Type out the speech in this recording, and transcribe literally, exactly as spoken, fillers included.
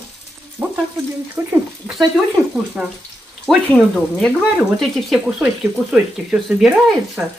Вот так вот, девочки. Очень, кстати, очень вкусно. Очень удобно. Я говорю, вот эти все кусочки, кусочки, все собирается.